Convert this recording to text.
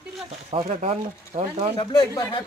Sahasra, turn, turn, turn. सब लोग एक बार।